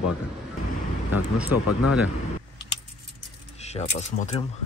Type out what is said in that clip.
Бака. Так, ну что, погнали. Сейчас посмотрим.